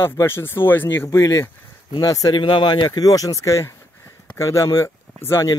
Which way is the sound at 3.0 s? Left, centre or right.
Left.